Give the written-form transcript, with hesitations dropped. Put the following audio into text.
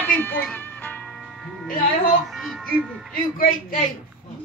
Happy for you. And I hope you do great things.